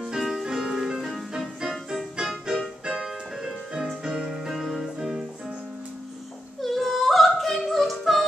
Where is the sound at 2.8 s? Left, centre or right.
Right.